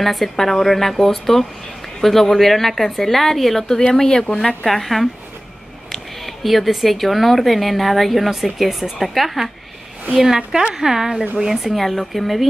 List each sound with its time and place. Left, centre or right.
0.0 s speech: centre
4.6 s speech: centre
6.2 s speech: centre